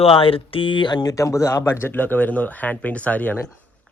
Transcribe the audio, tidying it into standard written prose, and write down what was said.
1550 ആ ബഡ്ജറ്റിലൊക്കെ വരുന്ന hand paint സാരിയാണ്.